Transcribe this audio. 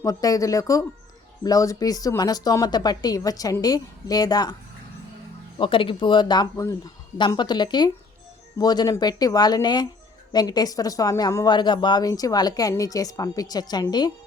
ముత్తైదులకు blouse piece మనస్తోమత బట్టి ఇవ్వచ్చండి. లేదా ఒకరికి దంపతులకి భోజనం పెట్టి వాళ్ళనే వెంకటేశ్వర స్వామి అమ్మవారుగా భావించి వాళ్ళకే అన్నీ చేసి పంపించవచ్చండి.